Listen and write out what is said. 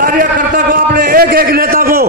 कार्यकर्ता को, अपने एक एक नेता को।